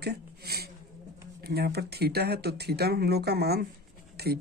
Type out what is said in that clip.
Okay, यहाँ पर theta है तो थीटा में हम लोग का मान थीटा।